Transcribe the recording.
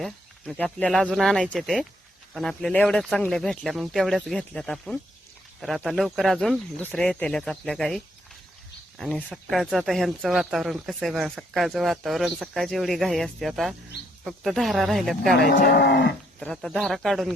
म्हणजे आपल्याला अजून आणायचे ते, पण आपल्याला एवढ्याच चांगल्या भेटल्या, मग तेवढ्याच घेतल्यात आपण. तर आता लवकर अजून दुसऱ्या येतेल्याच आपल्या गाई. आणि सकाळचं आता ह्यांचं वातावरण कसं आहे बघा, सकाळचं वातावरण, सकाळची एवढी घाई असते. आता फक्त धारा राहिल्यात काढायच्या, तर आता धारा काढून.